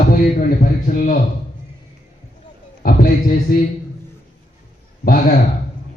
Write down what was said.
రాబోయేటువంటి పరీక్షల్లో అప్లై చేసి బాగా.